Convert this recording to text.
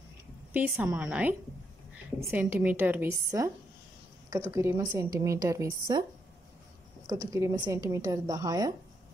P සමානයි centimetre 20 එකතු කිරීම සෙන්ටිමීටර් 20 එකතු කිරීම සෙන්ටිමීටර් 10.